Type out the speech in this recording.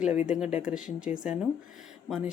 ఇలా విధంగా డెకరేషన్ చేశాను. మన.